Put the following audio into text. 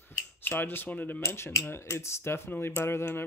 So I just wanted to mention that it's definitely better than